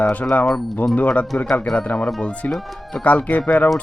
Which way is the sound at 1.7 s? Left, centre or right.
Left.